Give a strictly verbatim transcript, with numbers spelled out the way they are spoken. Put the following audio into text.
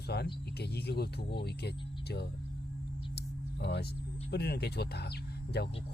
최소한 이렇게 이격을 두고 이렇게 저 어, 뿌리는 게 좋다. 이제.